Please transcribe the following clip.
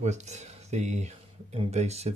With the invasive.